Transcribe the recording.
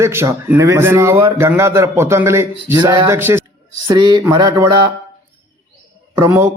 अध्यक्ष निवेदनावर गंगाधर पोतंगले, जिल्हाध्यक्ष श्री मराठवाडा प्रमुख.